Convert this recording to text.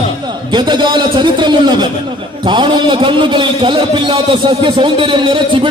ഗതകാല ചരിത്രമുള്ളവൻ, കാണുന്ന കണ്ണുകളിൽ കലർപ്പില്ലാത്ത സസ്യ സൗന്ദര്യം നിറച്ചു.